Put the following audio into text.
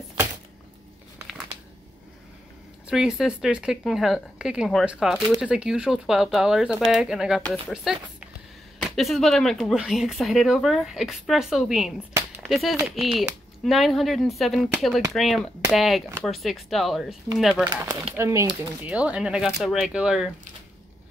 Three Sisters Kicking Horse Coffee, which is like usual $12 a bag, and I got this for $6. This is what I'm like really excited over. Espresso beans. This is a 907 kilogram bag for $6. Never happens. Amazing deal. And then I got the regular